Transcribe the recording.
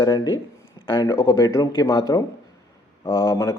And ఒక బెడ్రూమ్కి మాత్రం మనకు.